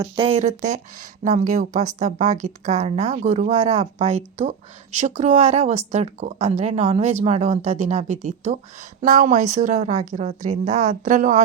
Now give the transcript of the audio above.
ಗೊತ್ತೇ ಇರುತ್ತೆ ನಮಗೆ ಉಪವಾಸದ ಹಬ್ಬ ಆಗಿದ್ದ ಕಾರಣ ಗುರುವಾರ ಹಬ್ಬ ಇತ್ತು. ಶುಕ್ರವಾರ ಹೊಸ್ತಡ್ಕು ಅಂದರೆ ನಾನ್ ವೆಜ್ ಮಾಡುವಂಥ ದಿನ ಬಿದ್ದಿತ್ತು. ನಾವು ಮೈಸೂರವರಾಗಿರೋದ್ರಿಂದ ಅದರಲ್ಲೂ.